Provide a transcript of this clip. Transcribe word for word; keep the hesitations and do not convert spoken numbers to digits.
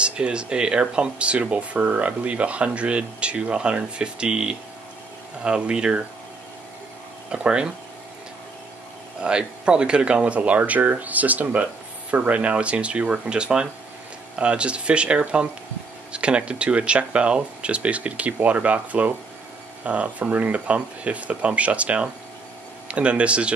This is a air pump suitable for, I believe, a hundred to a hundred fifty uh, liter aquarium. I probably could have gone with a larger system, but for right now it seems to be working just fine. Uh, just a fish air pump. It's connected to a check valve, just basically to keep water backflow uh, from ruining the pump if the pump shuts down. And then this is just